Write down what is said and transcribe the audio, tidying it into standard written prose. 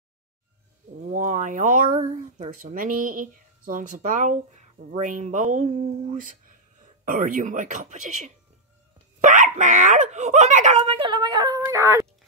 Why are there so many songs about rainbows? Are you my competition? Batman! Oh my god, oh my god, oh my god, oh my god!